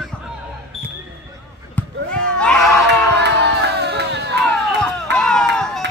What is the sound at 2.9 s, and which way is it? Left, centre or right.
Crowd, right.